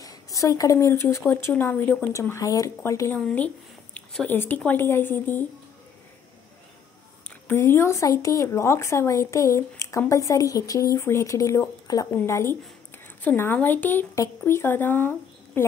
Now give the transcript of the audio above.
So ఇక్కడ మీరు చూసుకోవచ్చు, నా వీడియో కొంచెం హయ్యర్ క్వాలిటీలో ఉంది. So SD quality guys ఇది. వీడియోస్ అయితే వ్లాగ్స్ అవి అయితే compulsory HD, full హెచ్డీలో అలా ఉండాలి. సో నావైతే టెక్వి కదా.